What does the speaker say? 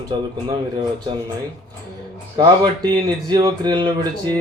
చదువుకుందాం. 20 వచనాలు ఉన్నాయి. కాబట్టి నిర్జీవ క్రియలను విడిచి.